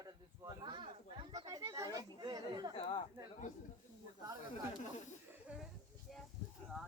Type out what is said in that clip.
తీసుకోవాలి.